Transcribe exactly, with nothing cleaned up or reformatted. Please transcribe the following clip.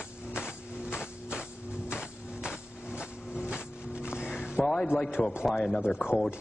Well, I'd like to apply another coat.